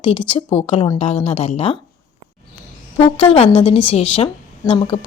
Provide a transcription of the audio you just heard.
തിരിച്ച് പൂക്കൾ ഉണ്ടാകുന്നതല്ല. പൂക്കൾ വന്നതിന് ശേഷം നമുക്ക്